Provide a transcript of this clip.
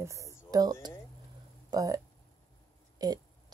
I've built, but it